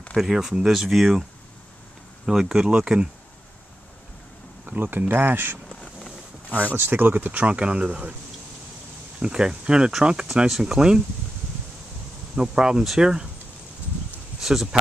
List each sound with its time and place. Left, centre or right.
0.2 s speech: centre
2.2 s speech: centre
4.6 s speech: right
4.9 s speech: right
5.7 s a sound: centre
6.8 s speech: right
9.2 s speech: centre
12.4 s speech: centre
14.4 s speech: centre